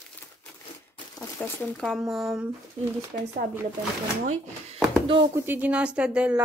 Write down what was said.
Astea sunt cam indispensabile pentru noi. Două cutii din astea de la